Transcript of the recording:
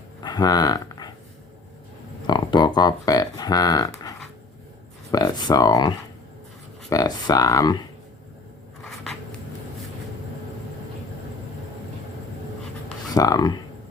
5 สองตัวก็85 82 83 3